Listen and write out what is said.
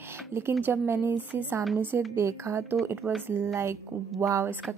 लेकिन जब मैंने इसे सामने से देखा तो it was like wow, इसका।